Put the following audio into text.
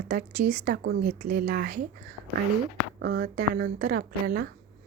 आता चीज टाकून घेतलेला आहे आणि त्यानंतर आपल्याला.